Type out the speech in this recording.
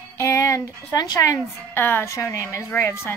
And Sunshine's show name is Ray of Sunshine.